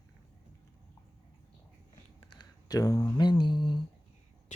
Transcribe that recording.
쪼매니.